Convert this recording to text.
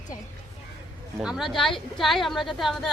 আমরা চাই আমরা যাতে আমাদের।